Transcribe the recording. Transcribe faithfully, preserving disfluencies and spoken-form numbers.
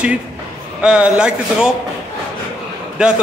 Ziet, uh, lijkt het erop dat